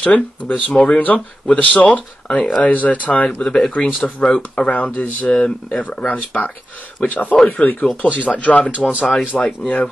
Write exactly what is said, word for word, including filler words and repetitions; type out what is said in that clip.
To him with some more runes on, with a sword, and it is uh, tied with a bit of green stuff rope around his um, around his back, which I thought was really cool. Plus he's like driving to one side, he's like, you know,